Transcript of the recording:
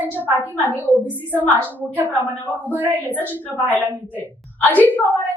यांच्या पाठीमागे ओबीसी समाज मोठ्या प्रमाणावर उभा राहिल्याचं चित्र पाहायला मिळतंय. अजित पवार.